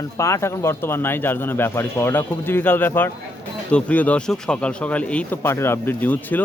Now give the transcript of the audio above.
পাট এখন বর্তমান নাই, যার জন্য ব্যাপারী পাওয়াটা খুব ডিফিকাল্ট ব্যাপার। তো প্রিয় দর্শক, সকাল সকাল এই তো পাটের আপডেট নিউজ ছিল।